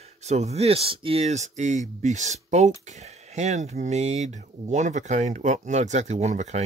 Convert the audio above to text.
So this is a bespoke, handmade, one-of-a-kind, well, not exactly one-of-a-kind.